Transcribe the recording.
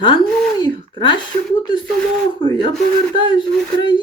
Та ну їх, краще бути солохою, я повертаюсь в Україну.